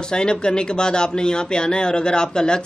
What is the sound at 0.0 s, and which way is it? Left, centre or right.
Speech, left.